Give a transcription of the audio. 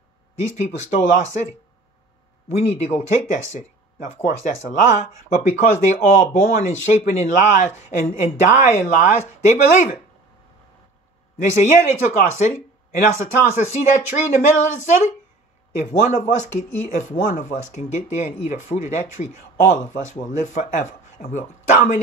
These people stole our city. We need to go take that city. Now, of course, that's a lie. But because they all born and shaping in lies and die in lies, they believe it. And they say, yeah, they took our city. And Satan says, see that tree in the middle of the city? If one of us can eat, if one of us can get there and eat a fruit of that tree, all of us will live forever and we'll dominate.